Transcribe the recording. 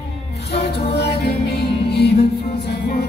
太多爱的名义奔赴在我。